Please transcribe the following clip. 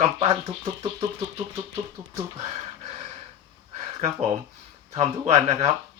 กำปั้นทุบทุบทุบทุบทุบทุบทุบทุบทุบทุบ ครับผมทำทุกวันนะครับ